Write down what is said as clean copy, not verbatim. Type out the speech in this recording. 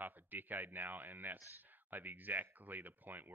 Half a decade now, and that's like exactly the point.